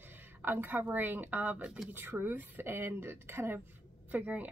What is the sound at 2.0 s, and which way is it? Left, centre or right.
A woman's voice, right.